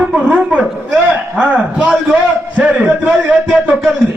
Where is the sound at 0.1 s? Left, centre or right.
Centre.